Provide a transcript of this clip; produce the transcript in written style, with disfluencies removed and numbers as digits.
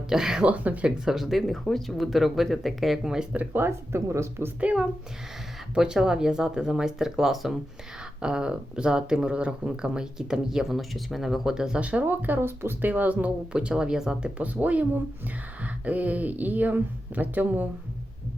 Регланом, як завжди, не хочу, буду робити таке, як в майстер-класі, тому розпустила. Почала в'язати за майстер-класом, за тими розрахунками, які там є, воно щось в мене виходить за широке, розпустила знову, почала в'язати по-своєму. І на цьому.